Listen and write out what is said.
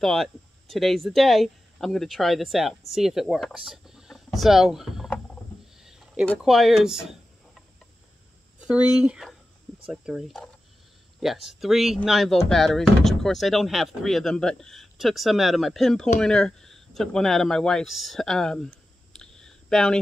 Thought today's the day I'm going to try this out, see if it works. So it requires three, looks like three. Yes, 3 9-volt batteries, which of course I don't have three of them, but took some out of my pinpointer, took one out of my wife's Bounty.